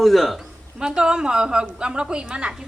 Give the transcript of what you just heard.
છે. મને તો આમ હમણાં કોઈ એમાં નાખી.